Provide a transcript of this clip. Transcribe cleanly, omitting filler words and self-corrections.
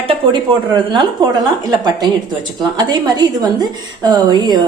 பட்டை பொடி போடுறதுனால போடலாம், இல்லை பட்டையும் எடுத்து வச்சுக்கலாம். அதே மாதிரி இது வந்து